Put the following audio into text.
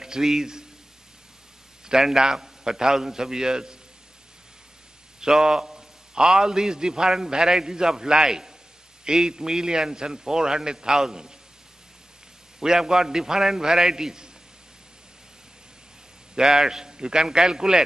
Trees stand up for thousands of years. So all these different varieties of life, 8 millions and 400,000, we have got different varieties. There you can calculate.